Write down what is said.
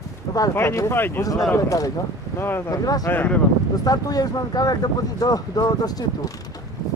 No walka, nie? Fajnie, fajnie, no Możesz nagrywać dobra. dalej, no. No, Nagrywasz? A ja. Nagrywam. To startuję, już mam kawałek do szczytu.